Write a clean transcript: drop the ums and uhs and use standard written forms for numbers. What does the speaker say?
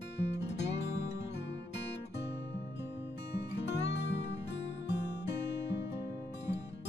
(no speech)